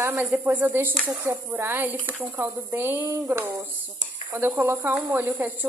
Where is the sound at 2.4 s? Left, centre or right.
Right.